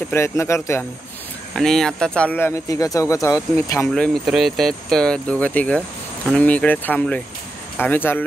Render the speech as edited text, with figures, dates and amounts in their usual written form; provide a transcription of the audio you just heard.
प्रयत्न करतोय आम्ही. आणि आता चाललो आहे आम्ही, तिघं चौघंच आहोत. मी थांबलो आहे, मित्र येत आहेत दोघं तिघं, म्हणून मी इकडे थांबलो आहे. आम्ही चाललो.